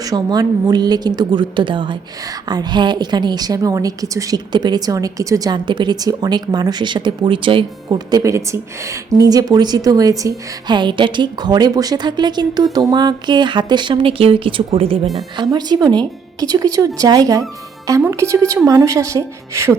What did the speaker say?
সমান মূল্যে কিন্তু গুরুত্ব দেওয়া হয়। আর হ্যাঁ, এখানে এসে আমি অনেক কিছু শিখতে পেরেছি, অনেক কিছু জানতে পেরেছি, অনেক মানুষের সাথে পরিচয় করতে পেরেছি, নিজে পরিচিত হয়েছি। হ্যাঁ, এটা ঠিক, ঘরে বসে থাকলে কিন্তু তোমাকে হাতের সামনে কেউই কিছু করে দেবে না। আমার জীবনে কিছু কিছু জায়গায় এমন কিছু কিছু মানুষ আসে।